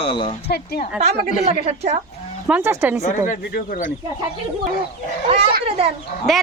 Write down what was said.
আমাকে তো লাগে 60। 50টা নিছি তো। ভিডিও করবানি। দেন।